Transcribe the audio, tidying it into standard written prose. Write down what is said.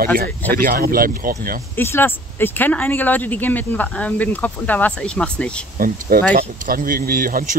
Also aber die Haare bleiben trocken, ja? Ich kenne einige Leute, die gehen mit dem Kopf unter Wasser, ich mach's nicht. Und tragen Sie irgendwie Handschuhe?